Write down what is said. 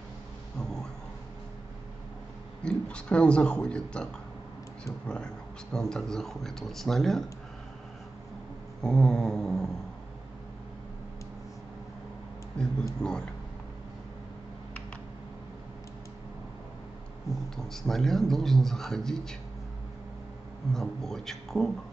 По-моему. Или пускай он заходит так. Все правильно. Пускай он так заходит. Вот с ноля. Здесь будет 0. Вот он с ноля должен заходить на бочку.